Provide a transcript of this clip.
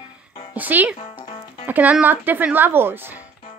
You see? I can unlock different levels.